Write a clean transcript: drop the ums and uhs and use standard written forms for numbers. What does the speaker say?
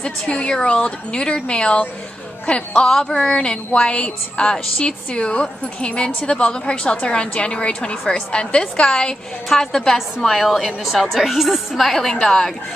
A 2-year-old neutered male, kind of auburn and white Shih Tzu who came into the Baldwin Park shelter on January 21st. And this guy has the best smile in the shelter. He's a smiling dog.